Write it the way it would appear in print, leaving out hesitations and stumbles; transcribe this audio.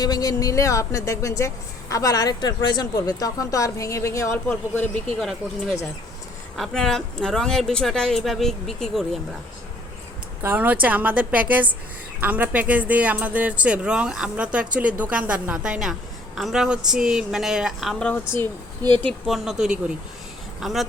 ভেঙে নিলেও আপনি দেখবেন যে আবার আরেকটার প্রয়োজন পড়বে, তখন তো আর ভেঙে ভেঙে অল্প অল্প করে বিক্রি করা কঠিন হয়ে যায়। আপনারা রঙের বিষয়টা এইভাবেই বিক্রি করি আমরা, কারণ হচ্ছে আমাদের প্যাকেজ, আমরা প্যাকেজ দিয়ে আমাদের হচ্ছে রং, আমরা তো অ্যাকচুয়ালি দোকানদার না, তাই না? আমরা হচ্ছি ক্রিয়েটিভ পণ্য তৈরি করি আমরা।